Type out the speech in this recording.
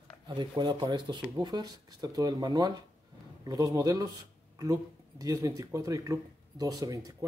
Adecuada para estos subwoofers. Aquí está todo el manual, los dos modelos, Club 1024 y Club 1224.